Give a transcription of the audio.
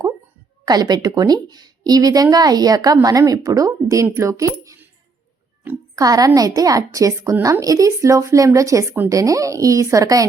కలిపెట్టుకొని ఈ విధంగా అయ్యాక మనం ఇప్పుడు దీంట్లోకి కారాన్ని అయితే యాడ్ చేసుకుందాం. ఇది స్లో ఫ్లేమ్లో చేసుకుంటేనే ఈ సొరకాయ.